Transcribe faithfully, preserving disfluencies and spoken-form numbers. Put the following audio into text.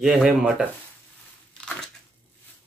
ये है मटर।